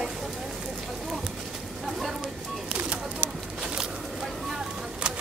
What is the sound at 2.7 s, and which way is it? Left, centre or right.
Bird, right.